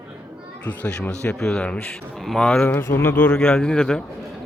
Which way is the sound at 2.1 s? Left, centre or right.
Centre.